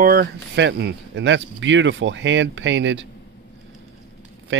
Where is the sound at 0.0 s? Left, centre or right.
Right.